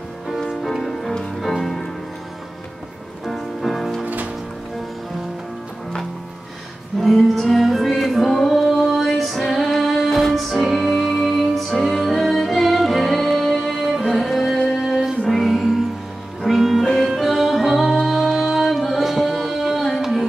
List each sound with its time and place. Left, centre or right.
0.6 s music: centre
3.3 s music: centre
4.0 s music: right
7.0 s music: centre
16.8 s music: centre
17.1 s music: centre